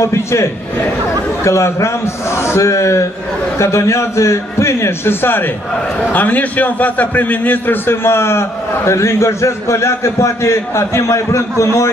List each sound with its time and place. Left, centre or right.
0.0 s a man's voice: left